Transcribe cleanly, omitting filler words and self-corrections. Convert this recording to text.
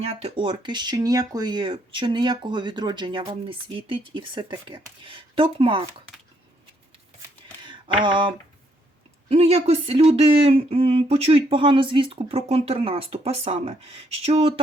Орки, що ніякого відродження вам не світить і все таке. Токмак. Ну, якось люди почують погану звістку про контрнаступ, а саме, що